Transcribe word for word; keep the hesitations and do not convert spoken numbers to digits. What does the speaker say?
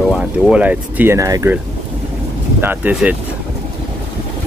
Want the whole light stay in our grill. That is it.